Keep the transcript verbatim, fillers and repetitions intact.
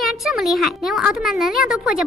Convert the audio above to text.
然这么厉害，连我奥特曼能量都破解。